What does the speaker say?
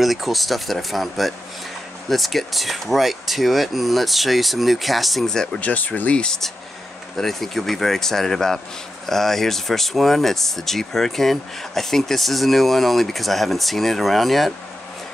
Really cool stuff that I found, but let's get right to it and let's show you some new castings that were just released that I think you'll be very excited about. Here's the first one. It's the Jeep Hurricane. I think this is a new one only because I haven't seen it around yet.